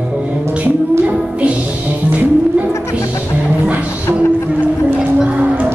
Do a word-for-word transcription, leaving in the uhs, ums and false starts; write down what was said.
Tuna fish, tuna fish, flashing through the water.